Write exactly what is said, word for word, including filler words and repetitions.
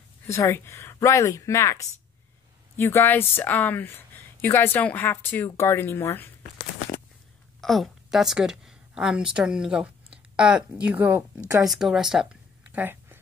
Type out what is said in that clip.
Sorry. Riley, Max, you guys, um, you guys don't have to guard anymore. Oh, that's good. I'm starting to go. Uh, you go, guys go rest up. Okay.